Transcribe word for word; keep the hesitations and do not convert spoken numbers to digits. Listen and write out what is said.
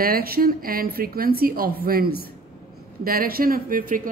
Direction and frequency of winds. Direction of frequency.